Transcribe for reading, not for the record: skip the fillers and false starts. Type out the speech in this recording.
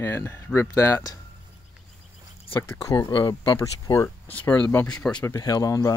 And rip that. It's like the core, bumper support. It's part of the bumper support's supposed to be held on by.